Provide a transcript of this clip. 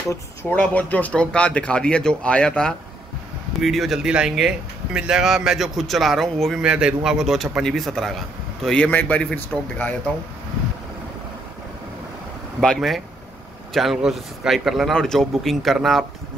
तो थोड़ा बहुत जो स्टॉक था दिखा दिया जो आया था, वीडियो जल्दी लाएंगे, मिल जाएगा। मैं जो खुद चला रहा हूँ वो भी मैं दे दूंगा आपको 256 GB 17 का। तो ये मैं एक बारी फिर स्टॉक दिखा देता हूँ। बाकी मैं चैनल को सब्सक्राइब कर लेना और जॉब बुकिंग करना आप।